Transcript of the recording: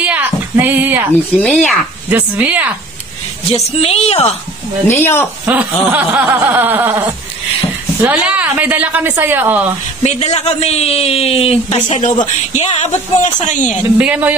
Nahihiya. Miss Mia. Diyos mia. Diyos mio. Mio. Lola, may dala kami sa'yo, oh. May dala kami pasalubong. Yeah, abot mo nga sa kanya. Bigay mo.